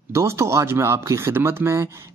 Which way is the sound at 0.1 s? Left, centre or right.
Right.